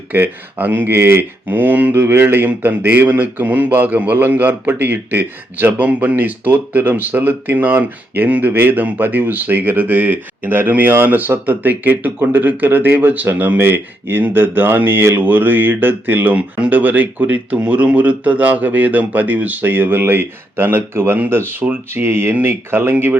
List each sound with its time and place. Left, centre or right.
0.1 s speech: right